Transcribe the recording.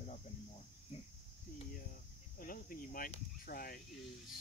It up anymore. The another thing you might try is.